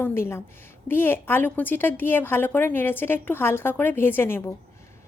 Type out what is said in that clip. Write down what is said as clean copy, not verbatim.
দিলাম। দিয়ে আলু কুচিটা দিয়ে ভালো করে নেড়েচেড়ে একটু হালকা করে ভেজে নেব।